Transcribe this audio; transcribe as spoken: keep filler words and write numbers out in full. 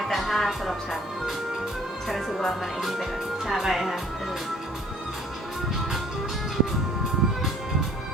แต่ถ้าสำหรับฉัน ฉันรู้สึกว่ามันไอ้นี่ไปหน่อย ชาไปค่ะ เออ